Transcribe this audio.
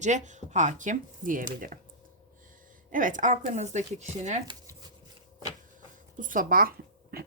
Hakim diyebilirim. Evet, aklınızdaki kişinin bu sabah.